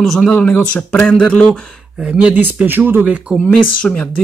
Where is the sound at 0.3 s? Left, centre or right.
Left.